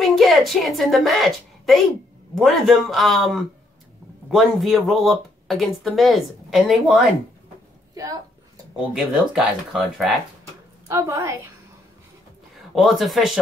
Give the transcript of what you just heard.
Even get a chance in the match. One of them won via roll-up against The Miz, and they won. Yep. We'll give those guys a contract. Oh, bye. Well, it's official.